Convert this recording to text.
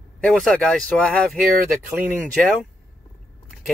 Hey, what's up, guys? So I have here the cleaning gel.